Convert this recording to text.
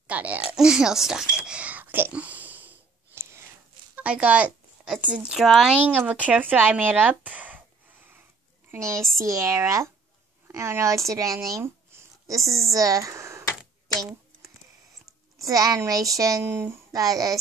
Got it. All stuck. Okay. It's a drawing of a character I made up. Her name is Sierra. I don't know what's her name. This is a thing. It's an animation that is.